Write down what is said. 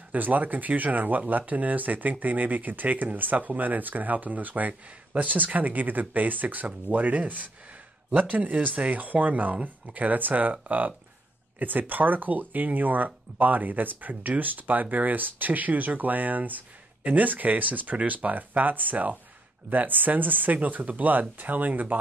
There's a lot of confusion on what leptin is. They think they maybe could take it in a supplement and it's going to help them lose weight. Let's just kind of give you the basics of what it is. Leptin is a hormone, okay, it's a particle in your body that's produced by various tissues or glands. In this case, it's produced by a fat cell that sends a signal to the blood telling the body